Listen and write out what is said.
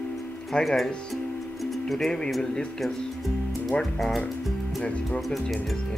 Hi guys, today we will discuss what are reciprocal changes in